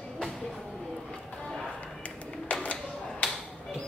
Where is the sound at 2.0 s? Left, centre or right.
Left.